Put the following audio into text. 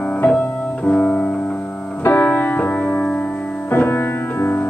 (no speech)